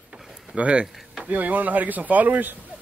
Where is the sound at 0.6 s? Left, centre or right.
Right.